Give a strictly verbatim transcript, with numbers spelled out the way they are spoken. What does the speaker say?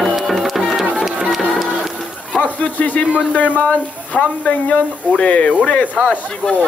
박수 치신 분들만 삼백 년 오래오래 사시고.